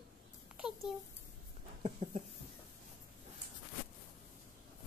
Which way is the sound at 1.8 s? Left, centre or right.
Right.